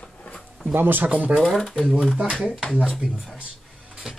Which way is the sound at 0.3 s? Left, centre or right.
Centre.